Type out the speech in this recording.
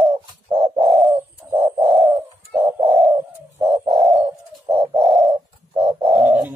Kani.